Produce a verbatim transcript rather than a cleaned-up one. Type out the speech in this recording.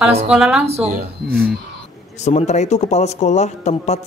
Kepala sekolah langsung. Iya. Hmm. Sementara itu, kepala sekolah tempat